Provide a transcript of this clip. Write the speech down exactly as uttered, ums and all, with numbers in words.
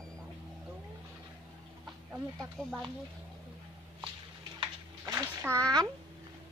Rambut aku bagus. Bagus kan?